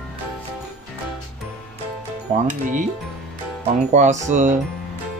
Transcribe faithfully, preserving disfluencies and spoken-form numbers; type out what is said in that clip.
黄梨、黄瓜丝。